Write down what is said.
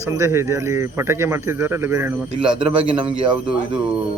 ಸಂದೇಹ ಇದೆ, ಅಲ್ಲಿ ಪಟಾಕಿ ಮಾಡ್ತಿದ್ದಾರೆ, ಅಲ್ಲಿ ಬೇರೆ ಏನು ಮಾಡ್ತಿದ್ದಾರೆ? ಇಲ್ಲ, ಅದರ ಬಗ್ಗೆ ನಮಗೆ ಯಾವುದು ಇದು.